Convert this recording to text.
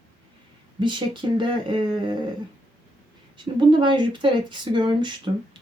Bir şekilde şimdi bunda ben Jüpiter etkisi görmüştüm.